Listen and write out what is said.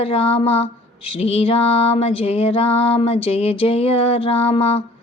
Rama, Srirama Jaya Rama Jaya Jaya Rama.